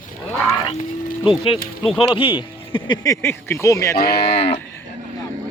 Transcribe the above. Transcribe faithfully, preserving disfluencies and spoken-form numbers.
ลูกลูกเท่าแล้วพี่ ขึ้นโค้มเมียเจอ